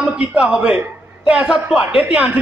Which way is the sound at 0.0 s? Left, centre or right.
Centre.